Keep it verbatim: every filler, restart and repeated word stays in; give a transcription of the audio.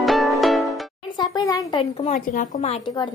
Friends, അപ്പോൾ ഇതാണ് കേട്ടോ എനിക്ക് മോച്ചിങ്ങാക്ക് മാറ്റി കൊടുത്തത്.